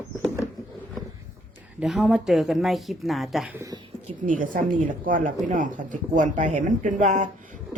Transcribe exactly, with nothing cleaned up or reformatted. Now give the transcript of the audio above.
เดี๋ยวเฮามาเจอกันใหม่คลิปหน้าจ้ะ คลิปนี้ก็ซ้ำนี้ละก่อนละพี่น้องค่ะจะกวนไปให้มันจนว่า